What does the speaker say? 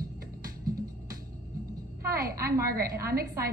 Hi, I'm Margaret, and I'm excited.